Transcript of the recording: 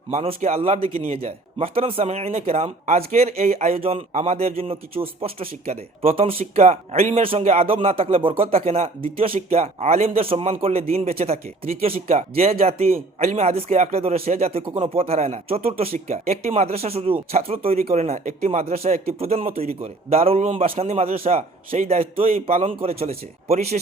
মানুষকে আল্লাহর দিকে নিয়ে যায়। মোহতারাম সামিঈনে কেরাম, আজকের এই আয়োজন আমাদের জন্য কিছু স্পষ্ট শিক্ষা দেয়। প্রথম শিক্ষা, ইলমের সঙ্গে আদব না থাকলে বরকত থাকে না। দ্বিতীয় শিক্ষা, আলিমদের সম্মান করলে দিন বেঁচে থাকে। তৃতীয় শিক্ষা, যে জাতি ইলমে হাদিসকে আঁকড়ে ধরে সে জাতি কখনো পথ হারায় না। চতুর্থ শিক্ষা, একটি মাদ্রাসা শুধু ছাত্র তৈরি করে না, একটি মাদ্রাসা একটি প্রজন্ম তৈরি করে। দারুল উলুম বাঁশকান্দি মাদ্রাসা সেই দায়িত্বই পালন করে চলেছে। পরিশেষে।